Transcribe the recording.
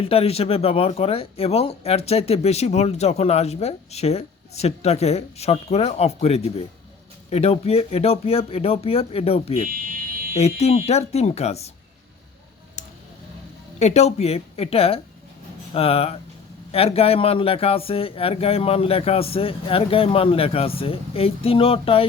Filter হিসেবে ব্যবহার করে এবং এর চাইতে বেশি ভোল্ট যখন আসবে সে সেটটাকে শর্ট করে অফ করে দিবে। এটাও পিএফ, এটাও পিএফ, এটাও পিএফ, এটাও পিএফ, এই তিনটার তিন কাজ। এটাও পিএফ, এটা এর গায়ে মান লেখা আছে, এর গায়ে মান লেখা আছে, এর গায়ে মান লেখা আছে, এই তিনোটাই।